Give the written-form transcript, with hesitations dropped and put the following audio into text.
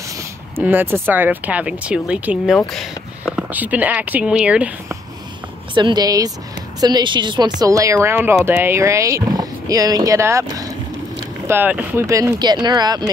And that's a sign of calving too, leaking milk. She's been acting weird. Some days she just wants to lay around all day, right? You don't even get up. But we've been getting her up.